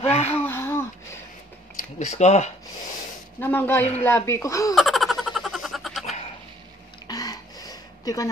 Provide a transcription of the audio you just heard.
Diyos ko. Namangga yung labi ko. Di ko na.